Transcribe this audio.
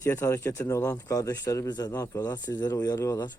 Diyet hareketinde olan kardeşlerimiz de ne yapıyorlar? Sizleri uyarıyorlar.